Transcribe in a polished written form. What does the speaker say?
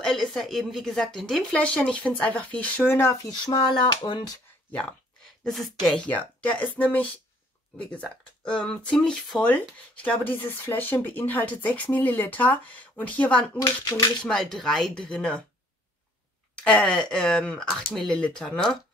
Ist er eben, wie gesagt, in dem Fläschchen. Ich finde es einfach viel schöner, viel schmaler und ja, das ist der hier. Der ist nämlich, wie gesagt, ziemlich voll. Ich glaube, dieses Fläschchen beinhaltet 6 Milliliter und hier waren ursprünglich mal 3 drinne. 8 Milliliter, ne?